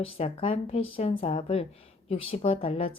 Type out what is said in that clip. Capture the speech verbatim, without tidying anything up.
시작한 패션 사업을 육십억 달러.